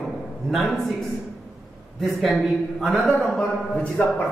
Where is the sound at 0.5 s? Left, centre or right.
Centre.